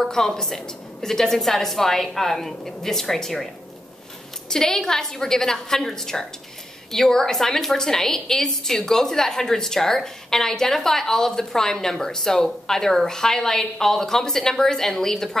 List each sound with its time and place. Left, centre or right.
0.0 s a woman's voice: centre
4.5 s a woman's voice: centre